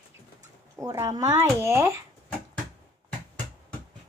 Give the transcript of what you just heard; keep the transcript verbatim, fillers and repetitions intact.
Uramae.